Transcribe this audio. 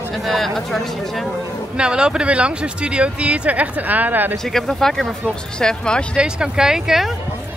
Een attractietje. Nou, we lopen er weer langs de Studio Theater. Echt een aanrader. Dus ik heb het al vaker in mijn vlogs gezegd. Maar als je deze kan kijken,